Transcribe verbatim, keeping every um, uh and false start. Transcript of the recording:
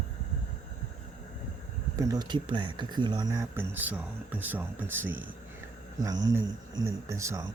เป็นรถที่แปลกก็คือล้อหน้าเป็น สอง เป็น สอง เป็น สี่ หลัง หนึ่ง หนึ่ง เป็น สอง